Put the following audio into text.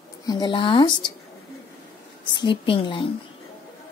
And the last sleeping line.